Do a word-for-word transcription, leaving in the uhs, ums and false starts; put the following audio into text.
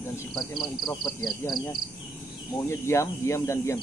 Dan sifatnya emang introvert ya, dia hanya maunya diam, diam, dan diam.